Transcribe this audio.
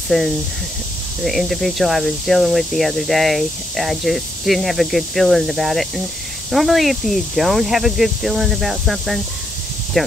And the individual I was dealing with the other day, I just didn't have a good feeling about it. And normally if you don't have a good feeling about something, don't